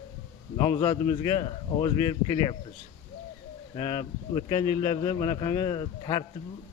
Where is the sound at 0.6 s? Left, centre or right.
Centre.